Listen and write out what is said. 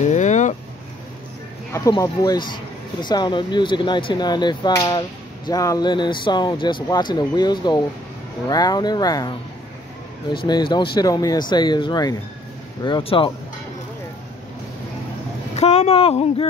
Yep. I put my voice to the sound of music in 1995. John Lennon's song, Just Watching the Wheels Go Round and Round. Which means don't shit on me and say it's raining. Real talk. Come on, girl.